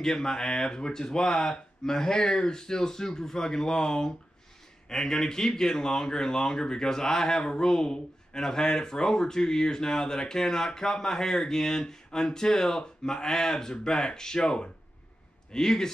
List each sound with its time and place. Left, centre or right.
0.0 s speech: centre